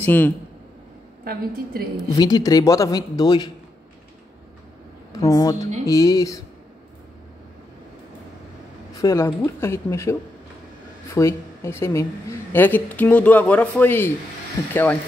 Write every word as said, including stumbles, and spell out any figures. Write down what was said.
Sim. Tá vinte e três. vinte e três, bota vinte e dois. Pronto. Assim, né? Isso. Foi a largura que a gente mexeu? Foi, é isso aí mesmo. É que que mudou agora foi... Que ela